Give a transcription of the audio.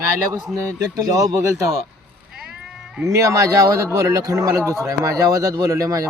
आल्यापासून जेव्हा बघल तेव्हा मी माझ्या आवाजात बोलवलं, खंड मालक दुसरा आहे. माझ्या आवाजात बोलवलं, माझ्या.